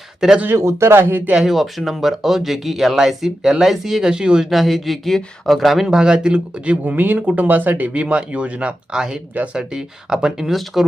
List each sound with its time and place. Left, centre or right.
0.4 s speech: right
1.4 s speech: centre; by 4.4 s right
4.4 s speech: centre
5.9 s speech: right
6.7 s speech: right
8.9 s speech: centre
9.3 s speech: right
9.6 s speech: centre
10.5 s speech: centre